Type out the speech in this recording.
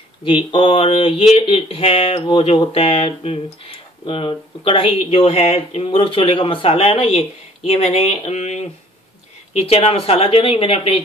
जी। और ये है वो जो होता है कढ़ाई जो है मुर्ग छोले का मसाला है ना, ये मैंने ये चना मसाला जो है ना, ये मैंने अपने।